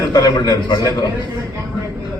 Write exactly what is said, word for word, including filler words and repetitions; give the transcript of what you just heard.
ತಲೆ ಬಿಡ್ಲಿ, ಅದು ಸೊಳ್ಳೆದು.